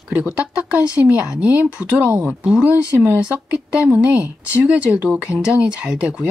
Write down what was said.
그리고 딱딱한 심이 아닌 부드러운 무른 심을 썼기 때문에 지우개질도 굉장히 잘 되고요.